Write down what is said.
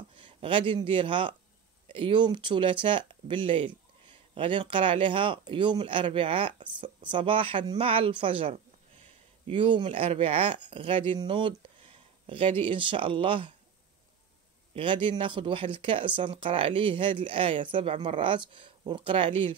غادي نديرها يوم الثلاثاء بالليل، غادي نقرا عليها يوم الأربعاء صباحا مع الفجر. يوم الأربعاء غادي نوض، غادي إن شاء الله غادي ناخذ واحد الكأس نقرا عليه هاد الآية 7 مرات، ونقرا عليه.